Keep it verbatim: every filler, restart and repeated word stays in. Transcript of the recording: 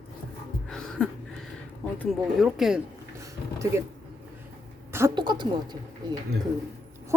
아무튼 뭐 이렇게 되게 다 똑같은 것 같아요. 이게 네. 그.